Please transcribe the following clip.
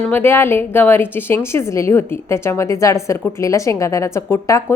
मध्ये आले, गवारीची शेंग शिजलेली होती, त्याच्यामध्ये जाडसर कुटलेला शेंगदाण्याचा कूट टाकून.